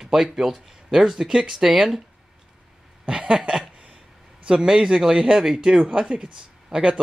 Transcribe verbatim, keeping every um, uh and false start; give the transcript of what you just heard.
Bike builds. There's the kickstand. It's amazingly heavy too. I think it's, I got the